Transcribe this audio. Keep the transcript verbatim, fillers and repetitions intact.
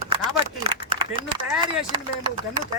కాబట్టి పెన్ను తయారు చేసింది మేము, గన్ను.